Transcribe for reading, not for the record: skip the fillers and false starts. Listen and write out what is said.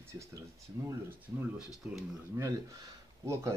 Тесто растянули, растянули во все стороны, размяли. Кулаками.